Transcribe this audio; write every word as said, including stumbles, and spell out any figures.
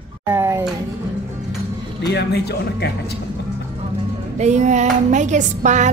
Đi ra mấy chỗ nó cả chỗ. Đi mấy cái spa.